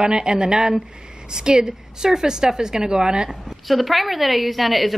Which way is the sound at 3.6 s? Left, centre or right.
Centre.